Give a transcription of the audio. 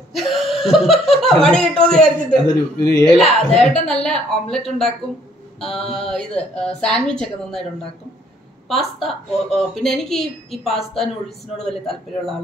പണി കിട്ടുമെന്ന് വിചാരിച്ചിട്ട്. അതൊരു ഒരു ഇല്ല, അദ്ദേഹം നല്ല ഓംലെറ്റ് ഉണ്ടാക്കും, ഇത് സാൻഡ്വിച്ച് ഒക്കെ നന്നായിട്ട് ഉണ്ടാക്കും. പാസ്ത, പിന്നെ എനിക്ക് ഈ പാസ്ത നൂഡിൽസിനോട് വലിയ താല്പര്യമുള്ള.